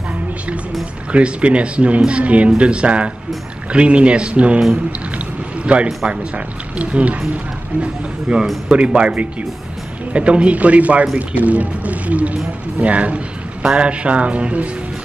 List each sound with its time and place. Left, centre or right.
1.1 s speech: right
5.7 s speech: right